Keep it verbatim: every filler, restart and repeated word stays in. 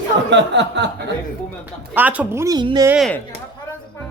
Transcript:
아, 저 문이 있네.